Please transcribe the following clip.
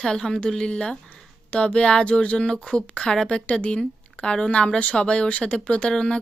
আলহামদুলিল্লাহ। তবে আজ ওর জন্য খুব খারাপ একটা দিন, কারণ আমরা সবাই ওর সাথে প্রতারণা।